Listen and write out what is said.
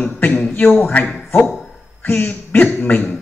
Tình yêu hạnh phúc khi biết mình.